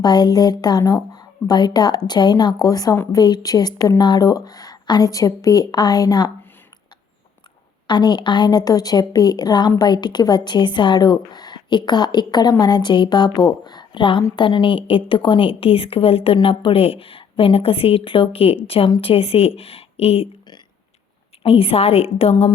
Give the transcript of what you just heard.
బయలుదేరుతాను, బయట జై నా కోసం వెయిట్ చేస్తున్నాడు అని చెప్పి ఆయనతో చెప్పి రామ్ బయటికి వచ్చేశాడు. ఇక ఇక్కడ మన జైబాబు రామ్ తనని ఎత్తుకొని తీసుకువెళ్తున్నప్పుడే వెనక సీట్లోకి జంప్ చేసి ఈసారి దొంగ.